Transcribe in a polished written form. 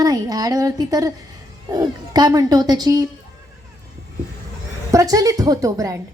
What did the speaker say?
नाही, ॲडवरती तर काय म्हणतो त्याची प्रचलित होतो ब्रँड.